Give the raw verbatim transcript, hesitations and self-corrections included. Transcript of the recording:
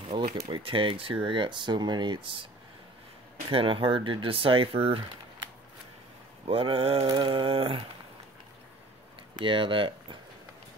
I'll look at my tags here. I got so many, it's kind of hard to decipher. But, uh, yeah, that.